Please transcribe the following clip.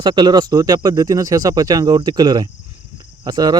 असा कलर असतो त्या पद्धतीनंच ह्या सापाच्या अंगावरती कलर आहे असा.